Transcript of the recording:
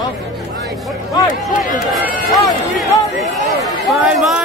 Vai, vai!